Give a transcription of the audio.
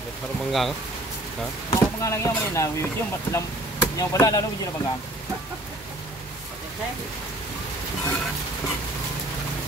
Baru panggang. Ha? Mau panggang lagi yang mana? Nah, ujung dalam nyoe pada lalu uji panggang.